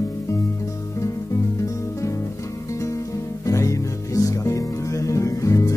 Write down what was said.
Regnet piska vinduet ute.